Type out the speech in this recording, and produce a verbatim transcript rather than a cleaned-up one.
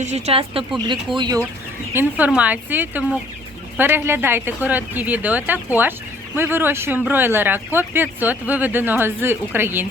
Дуже часто публікую інформацію, тому переглядайте короткі відео також. Ми вирощуємо бройлера Ко п'ятсот, виведеного з українського.